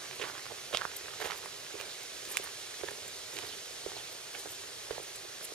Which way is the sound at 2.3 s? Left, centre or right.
Left.